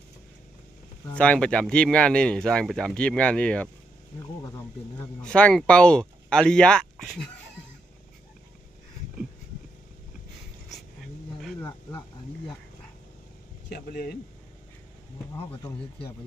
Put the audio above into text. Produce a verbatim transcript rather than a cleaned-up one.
สร้างประจำทีมงานนี่นี่สร้างประจำทีมงานนี่ครับ แม่โคกับซอมเป็นนะครับพี่น้อง สร้างเปาอาริยะ อริยะหรือละละอริยะ เขียบไปเลย เขาก็ต้องเฮ็ดแค่ไป